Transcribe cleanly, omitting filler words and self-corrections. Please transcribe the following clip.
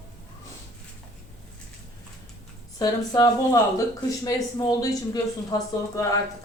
Sarımsağı bol aldık. Kış mevsimi olduğu için biliyorsunuz hastalıklar artık.